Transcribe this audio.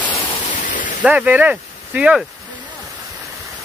Đây về đây, Xì ơi.